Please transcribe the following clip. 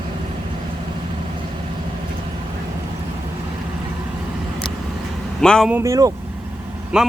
มาเอามุมนี้ลูก มา